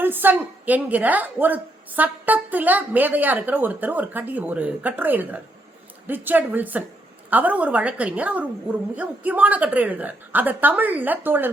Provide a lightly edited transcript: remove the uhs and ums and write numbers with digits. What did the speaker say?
Wilson என்கிற ஒரு சட்டத்துல மேதையா இருக்கிற ஒருத்தர் ஒரு கட்டுரை எழுதுறார். ரிச்சர்ட் வில்சன், அவர் ஒரு வழக்கறிஞர். அவர் ஒரு மிக முக்கியமான கட்டுரை எழுதுறார். அதை தமிழ்ல தோழர்